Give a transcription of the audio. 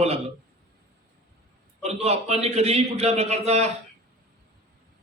लागलं. परंतु आप्पांनी कधीही कुठल्या प्रकारचा